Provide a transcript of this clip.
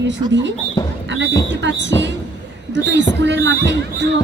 শুধু আমরা দেখতে পাচ্ছি দুটো স্কুলের মাঝে একটু।